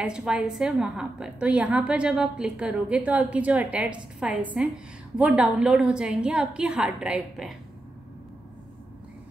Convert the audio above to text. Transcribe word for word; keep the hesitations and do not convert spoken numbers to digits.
Files है वहाँ पर। तो यहाँ पर जब आप क्लिक करोगे तो आपकी जो अटैच्ड फाइल्स हैं वो डाउनलोड हो जाएंगी आपकी हार्ड ड्राइव पे।